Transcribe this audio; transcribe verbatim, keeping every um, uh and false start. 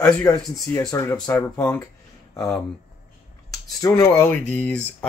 As you guys can see, I started up Cyberpunk. Um, still no L E Ds.